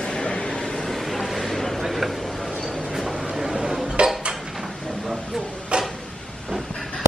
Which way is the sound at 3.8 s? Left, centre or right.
Right.